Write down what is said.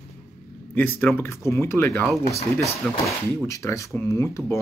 Esse trampo aqui ficou muito legal, eu gostei desse trampo aqui, o de trás ficou muito bom.